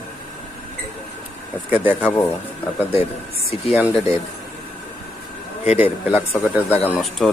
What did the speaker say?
আজকে দেখাবো আপনাদের সিটি 100-এর হেডের প্লাগ সকেটের জায়গা নষ্ট।